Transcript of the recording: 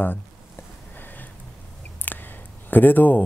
그래도.